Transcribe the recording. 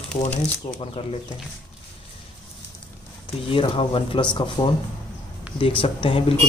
Phone है, इसको open कर लेते हैं। तो ये रहा वन प्लस का फ़ोन, देख सकते हैं बिल्कुल।